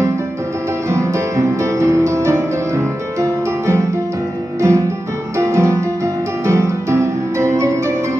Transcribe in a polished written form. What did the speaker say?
(no speech)